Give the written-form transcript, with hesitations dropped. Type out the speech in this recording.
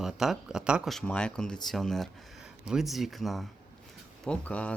А також має кондиціонер. Вид з вікна. Показую.